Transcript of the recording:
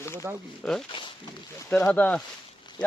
तर आता.